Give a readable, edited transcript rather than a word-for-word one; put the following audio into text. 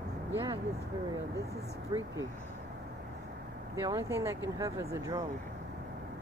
Yeah, he's for real. This is freaky. The only thing that can hover is a drone.